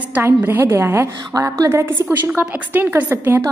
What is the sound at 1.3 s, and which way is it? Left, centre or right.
Speech, right.